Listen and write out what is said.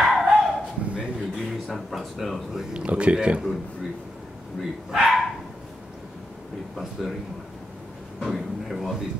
And then you give me some plaster also. You go there Okay, can. To replastering. We don't have all this.